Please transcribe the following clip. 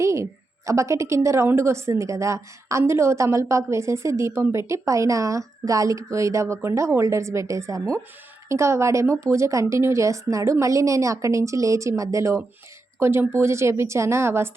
ఆ బకెట్ కింద రౌండ్గా వస్తుంది కదా, అందులో తమలపాకు వేసేసి దీపం పెట్టి పైన గాలికి ఇది అవ్వకుండా హోల్డర్స్ పెట్టేశాము. ఇంకా వాడేమో పూజ కంటిన్యూ చేస్తున్నాడు. మళ్ళీ నేను అక్కడి నుంచి లేచి మధ్యలో కొంచెం పూజ చేపించానా.